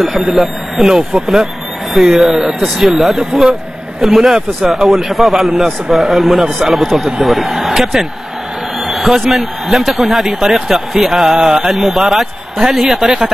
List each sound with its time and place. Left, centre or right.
0.0 s a man's voice: centre
3.2 s a man's voice: centre